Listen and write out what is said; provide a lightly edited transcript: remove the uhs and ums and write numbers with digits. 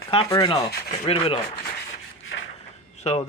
Copper and all. Get rid of it all. So